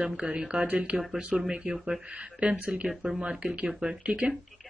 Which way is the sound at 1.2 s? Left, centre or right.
Right.